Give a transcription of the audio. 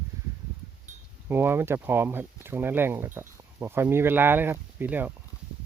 งัวมันจะผอมครับ ช่วงหน้าแล้งแล้วก็บ่ค่อยมีเวลาเลยครับ ปีแล้ว